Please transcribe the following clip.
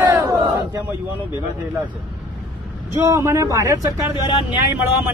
સંખ્યામાં યુવાનો ભેગા થયેલા છે. જો અમને ભારત સરકાર દ્વારા ન્યાય મળવામાં